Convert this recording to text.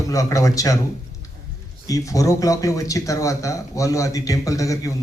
అక్కడ వచ్చారు. ఈ 4 o'clockలో వచ్చిన తర్వాత వాళ్ళు అది టెంపుల్ దగ్గరికి.